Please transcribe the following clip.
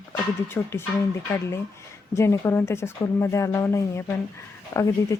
अगदी छोटीशी मेहंदी काढली, जेणेकरून त्याच्या स्कूलमध्ये अलाव नाही आहे, पण अगदी ते.